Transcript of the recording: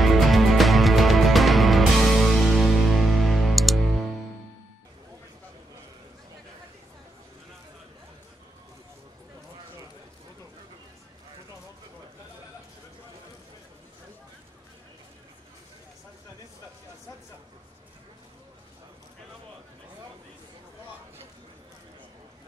(no speech)